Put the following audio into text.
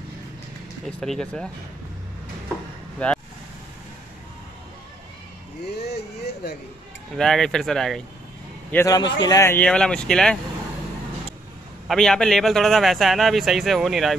इस तरीके से। ये रह गई। रह गई, फिर से रह गई। ये थोड़ा मुश्किल है, ये वाला मुश्किल है। अभी यहाँ पे लेवल थोड़ा सा वैसा है ना, अभी सही से हो नहीं रहा है।